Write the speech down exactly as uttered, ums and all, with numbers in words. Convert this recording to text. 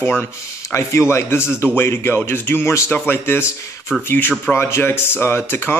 I feel like this is the way to go. Just do more stuff like this for future projects uh, to come.